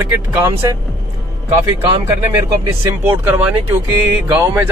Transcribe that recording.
Market काम से काफी काम करने, मेरे को अपनी सिम पोर्ट करवानी, क्योंकि गांव में।